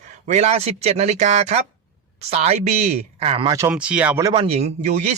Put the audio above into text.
เวลา 17 นาฬิกาครับ สาย B มาชมเชียร์วอลเลย์บอลหญิง U